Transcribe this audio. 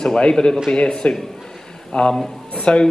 Away, but it'll be here soon. So